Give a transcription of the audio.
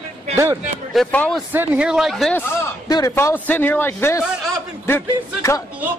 Dude, if I was sitting here like this, dude, if I was sitting here like this, dude,